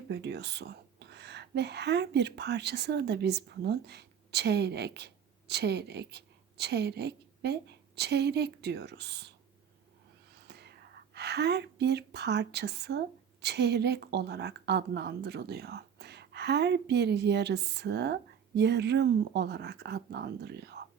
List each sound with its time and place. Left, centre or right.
0.1 s speech: right
10.5 s speech: right